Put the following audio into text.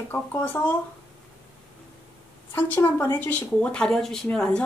꺾어서 상침 한번 해주시고 다려주시면 완성.